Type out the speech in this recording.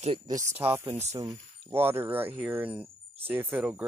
Stick this top in some water right here and see if it'll grow.